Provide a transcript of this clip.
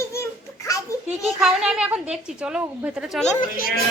কি কি খাওনি আমি এখন দেখছি, চলো ভেতরে চলো।